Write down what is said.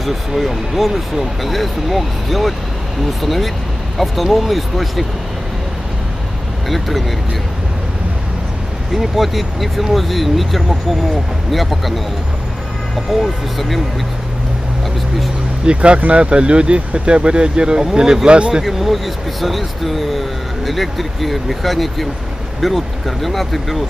В своем доме, в своем хозяйстве мог сделать и установить автономный источник электроэнергии. И не платить ни Фенози, ни Термокому, ни Апоканалу, а полностью самим быть обеспеченным. И как на это люди хотя бы реагируют? Или власти? Многие специалисты, электрики, механики берут координаты, берут.